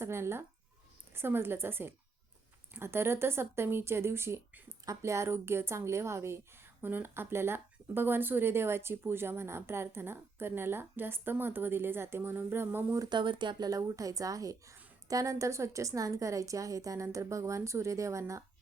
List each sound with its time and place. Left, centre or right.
0.0 s a sound: right
1.1 s speech: right
6.8 s speech: right
13.1 s speech: right